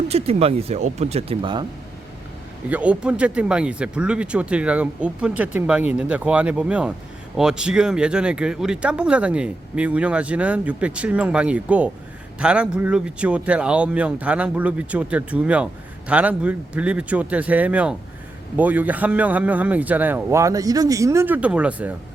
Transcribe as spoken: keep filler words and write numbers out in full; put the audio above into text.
채팅방이 있어요. 오픈 채팅방. 이게 오픈 채팅방이 있어요. 블루비치 호텔이라고 오픈 채팅방이 있는데 그 안에 보면 어 지금 예전에 그 우리 짬뽕 사장님이 운영하시는 육백칠 명 방이 있고, 다낭 블루비치 호텔 아홉 명, 다낭 블루비치 호텔 두 명, 다낭 블- 블루비치 호텔 세 명, 뭐 여기 한 명, 한 명, 한 명 있잖아요. 와, 나 이런 게 있는 줄도 몰랐어요.